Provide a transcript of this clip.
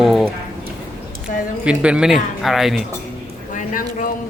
กินเป็นไหมนี่ อะไรนี่ หอยนางรม